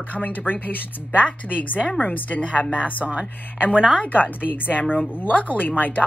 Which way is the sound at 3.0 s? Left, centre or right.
Right.